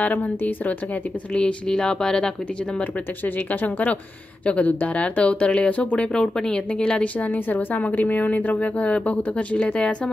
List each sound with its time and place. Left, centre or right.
0.0 s a woman's voice: left
1.3 s speech: centre
3.3 s a woman's voice: left
6.1 s a woman's voice: centre